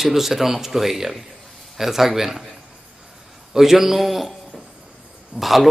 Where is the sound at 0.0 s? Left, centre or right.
Centre.